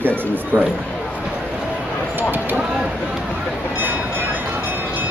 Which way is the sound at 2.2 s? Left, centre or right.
Right.